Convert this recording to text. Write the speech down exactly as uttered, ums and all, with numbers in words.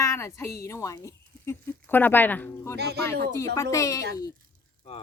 น่ะสี่หน่วย คนเอาไปนะ คนเอาไปเขาจีปาเตอีก